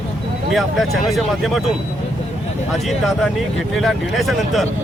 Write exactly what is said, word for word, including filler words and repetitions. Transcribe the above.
मी आपल्या चॅनलच्या माध्यमातून अजितदादांनी घेतलेल्या निर्णयाच्या नंतर.